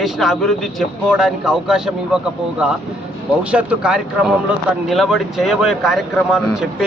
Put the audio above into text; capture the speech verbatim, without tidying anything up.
చేసిన అభివృద్ధి చెప్పుకోవడానికి అవకాశం ఇవ్వకపోగా భవిష్యత్తు కార్యక్రమంలో తను నిలబడి చేయబోయే కార్యక్రమాలు చెప్పే.